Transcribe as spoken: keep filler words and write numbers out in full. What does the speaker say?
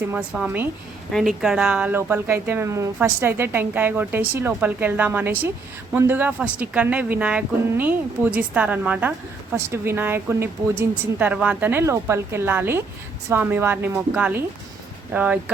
Narasimhaswamy. And ఇక్కడ లోపలికైతే మేము ఫస్ట్ అయితే టెంకాయ కొట్టేసి లోపలికి వెళ్దాం అనేసి ముందుగా ఫస్ట్ ఇక్కడనే వినాయకుడిని పూజిస్తారనమాట. ఫస్ట్ వినాయకుడిని పూజించిన తర్వాతనే లోపలికి వెళ్ళాలి, స్వామివారిని మొక్కాలి. ఇక్కడ.